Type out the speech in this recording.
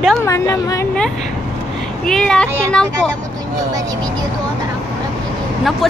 Dah mana-mana. Gila, aku nampak. Kalau mau tunjuk balik video tu orang tak nampak lah ni. Nampak.